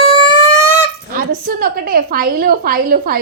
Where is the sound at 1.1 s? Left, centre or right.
Right.